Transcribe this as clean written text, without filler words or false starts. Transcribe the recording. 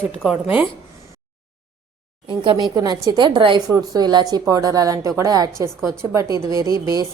చుట్టుకోవడమే. ఇంకా మీకు నచ్చితే డ్రై ఫ్రూట్స్, ఇలాచీ పౌడర్ అలాంటివి కూడా యాడ్ చేసుకోవచ్చు. బట్ ఇది వెరీ బేసిక్.